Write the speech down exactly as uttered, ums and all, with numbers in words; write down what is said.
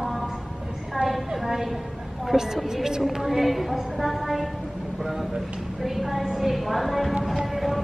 Crystals are so pretty.